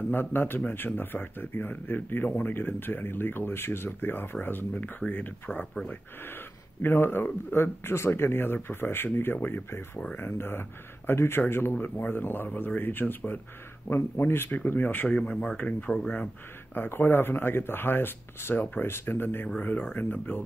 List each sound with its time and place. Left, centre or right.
0.1 s speech: left
11.7 s speech: left
15.0 s speech: centre
16.7 s speech: left